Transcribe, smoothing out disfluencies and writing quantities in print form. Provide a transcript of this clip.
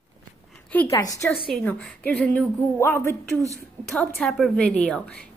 Hey guys, just so you know, there's a new guava juice tub tapper video.